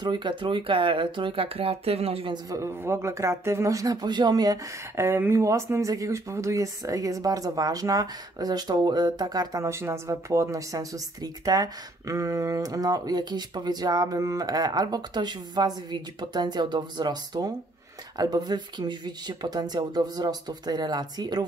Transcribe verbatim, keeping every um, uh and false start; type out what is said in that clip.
Trójkę, trójkę, trójka kreatywność, więc w, w ogóle kreatywność na poziomie miłosnym z jakiegoś powodu jest, jest bardzo ważna. Zresztą ta karta nosi nazwę płodność sensu stricte. No, jakiś powiedziałabym, albo ktoś w Was widzi potencjał do wzrostu, albo Wy w kimś widzicie potencjał do wzrostu w tej relacji.